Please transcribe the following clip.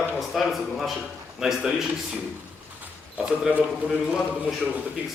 Ставиться до наших найстаріших сіл. А це треба популяризувати, тому що в таких